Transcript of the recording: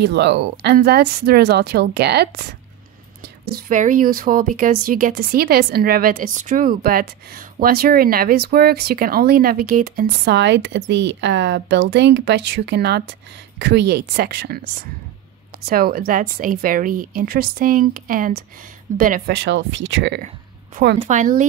Below, and that's the result you'll get. It's very useful because you get to see this in Revit, it's true, but once you're in Navisworks, you can only navigate inside the building, but you cannot create sections. So that's a very interesting and beneficial feature. Finally,